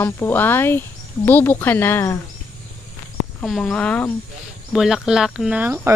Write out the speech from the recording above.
Po ay bubuka na ang mga bulaklak ng.